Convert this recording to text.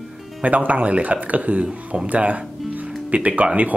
ไม่ต้องตั้งอะไรเลยครับ ก็คือผมจะ ปิดไปก่อนอันนี้ผม